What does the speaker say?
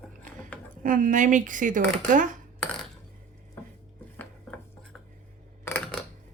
നന്നായി മിക്സ് ചെയ്ത് കൊടുക്കുക.